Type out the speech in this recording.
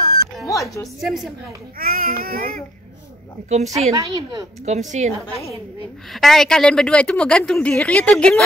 Mau jus. Sem sem hada. Komsin. Komsin. Kalian berdua itu mau gantung diri atau gimana?